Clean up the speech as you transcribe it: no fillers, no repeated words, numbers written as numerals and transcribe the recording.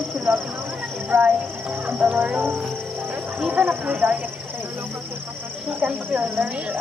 She lovely, bright, and alluring? Even at her darkest phase, she can still lure your